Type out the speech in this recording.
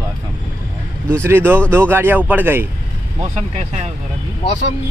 दूसरी दो गाड़ियाँ ऊपर गई। मौसम कैसा है उधर अभी? मौसम।